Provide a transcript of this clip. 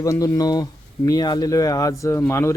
बंधूंनो, मी आलेलो आहे आज मानोरी.